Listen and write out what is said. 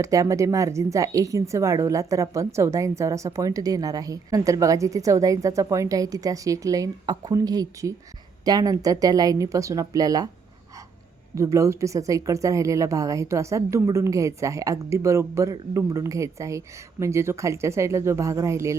तर त्यामध्ये मार्जिनचा 1 इंच वाढवला तर आपण 14 इंचावर असा पॉईंट देणार आहे. नंतर बघा, जिथे 14 इंचाचा पॉईंट आहे तिथे अशी एक लाईन आखून घ्यायची. त्यानंतर त्या लाईनीपासून आपल्याला जो ब्लाऊज पीसाचा इकडचा राहिलेला भाग आहे तो असा दुमडून घ्यायचा आहे. अगदी बरोबर दुमडून घ्यायचा आहे, म्हणजे जो खालच्या साईडला जो भाग राहिलेला.